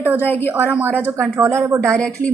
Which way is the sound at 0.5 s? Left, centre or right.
Right.